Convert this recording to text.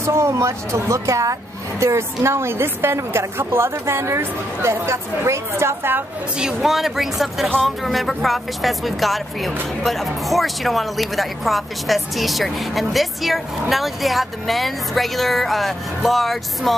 So much to look at. There's not only this vendor, we've got a couple other vendors that have got some great stuff out. So you want to bring something home to remember Crawfish Fest, we've got it for you. But of course you don't want to leave without your Crawfish Fest t-shirt. And this year, not only do they have the men's regular, large, small,